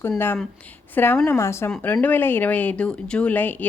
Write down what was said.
కుందాం. శ్రావణ మాసం 2025 జూలై.